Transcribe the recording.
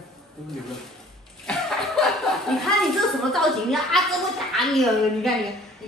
都流了。你看你这什么造型呀？啊，这会打你了！你看你。